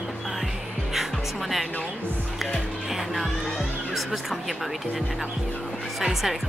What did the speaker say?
By someone that I know, and we were supposed to come here, but we didn't end up here. So I decided to come.